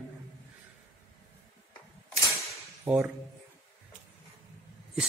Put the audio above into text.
और इस।